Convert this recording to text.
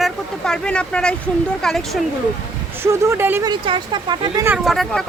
করতে পারবেন আপনারা এই সুন্দর কালেকশনগুলো। শুধু ডেলিভারি চার্জটা পাঠাবেন আর অর্ডারটা।